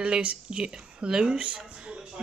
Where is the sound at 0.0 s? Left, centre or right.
Right.